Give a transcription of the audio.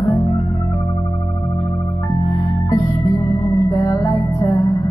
Ich bin der Leiter.